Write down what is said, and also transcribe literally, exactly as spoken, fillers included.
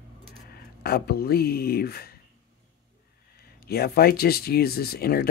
I believe, yeah, if I just use this inner